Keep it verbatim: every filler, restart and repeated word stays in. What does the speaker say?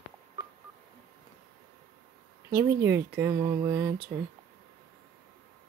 Maybe there's grandma will answer.